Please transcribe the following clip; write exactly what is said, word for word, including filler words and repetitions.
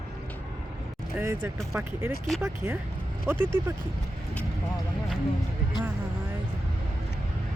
এই যে একটা পাখি, এটা কি পাখি? হ্যাঁ, অতিথি পাখি। হ্যাঁ হ্যাঁ হ্যাঁ, এই যে।